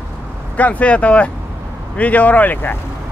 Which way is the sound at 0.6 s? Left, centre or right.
Centre.